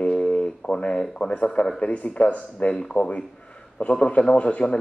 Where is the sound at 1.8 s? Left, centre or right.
Left.